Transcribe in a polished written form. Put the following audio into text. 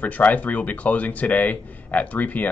For Try 3 will be closing today at 3 p.m.